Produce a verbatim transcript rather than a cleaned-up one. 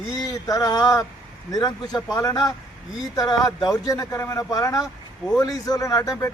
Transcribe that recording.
ఈ తరహా నిరంకుశ పాలన, ఈ తరహా దౌర్జన్యకరమైన పాలన, పోలీసులను అడ్డం పెట్టు.